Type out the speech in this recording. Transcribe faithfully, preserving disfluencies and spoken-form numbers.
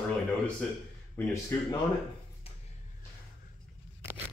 Really notice it when you're scooting on it.